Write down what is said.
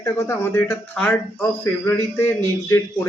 একটা কথা, আমাদের এটা 3rd of ফেব্রুয়ারিতে নেক্সট ডেট পড়ে।